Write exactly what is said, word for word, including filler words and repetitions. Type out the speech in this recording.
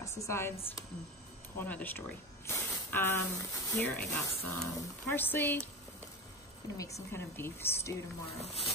Pesticides, mm, whole nother story. Um, here I got some parsley. I'm gonna make some kind of beef stew tomorrow.